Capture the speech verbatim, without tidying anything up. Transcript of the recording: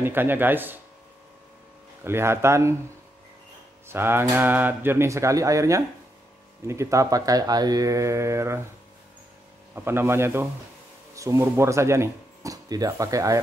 Ikannya guys, kelihatan sangat jernih sekali airnya. Ini kita pakai air apa namanya tuh, sumur bor saja nih, tidak pakai air.